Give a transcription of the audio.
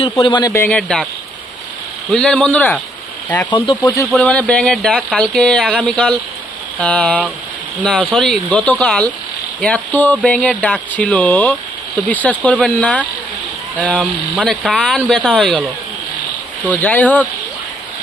পরিমাণে ব্যাঙের ডাক, বুঝলেন বন্ধুরা? এখন তো প্রচুর পরিমাণে ব্যাঙের ডাক। কালকে, আগামীকাল, না সরি, গতকাল এত ব্যাঙের ডাক ছিল, তো বিশ্বাস করবেন না, মানে কান ব্যথা হয়ে গেল। তো যাই হোক।